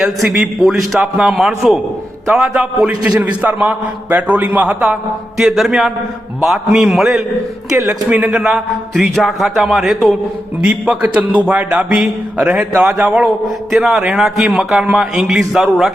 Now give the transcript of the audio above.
LCB police સ્ટાફના માણસો Talaja police station વિસ્તારમાં પેટ્રોલિંગમાં હતા. તે દરમિયાન બાતમી મળેલ કે લક્ષ્મીનગરના ત્રીજા ખાતામાં રહેતો દીપક ચંદુભાઈ ડાભી રહે તળાજાવાળો તેના રહેણાંકી મકાનમાં ઇંગ્લિશ દારૂ રાખી.